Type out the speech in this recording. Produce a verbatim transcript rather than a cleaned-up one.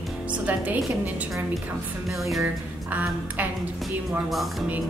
So that they can in turn become familiar um, and be more welcoming.